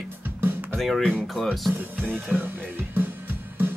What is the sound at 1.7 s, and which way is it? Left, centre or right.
Speech, right.